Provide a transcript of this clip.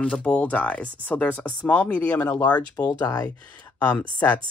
The bowl dies. So there's a small, medium, and a large bowl die sets.